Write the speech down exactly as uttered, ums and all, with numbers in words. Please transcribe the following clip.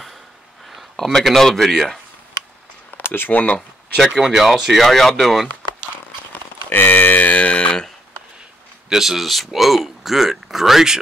I'll make another video. Just want to check in with y'all, see how y'all doing. And this is, whoa, good gracious.